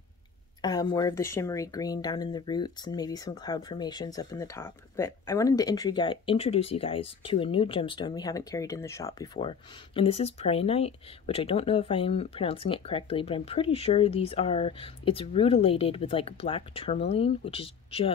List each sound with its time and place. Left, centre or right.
0.6 s speech: centre